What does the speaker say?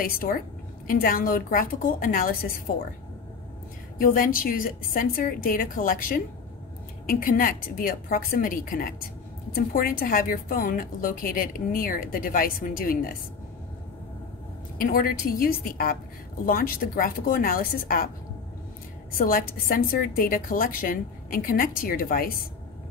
Store and download Graphical Analysis 4. You'll then choose Sensor Data Collection and connect via Proximity Connect. It's important to have your phone located near the device when doing this. In order to use the app, launch the Graphical Analysis app, select Sensor Data Collection, and connect to your device.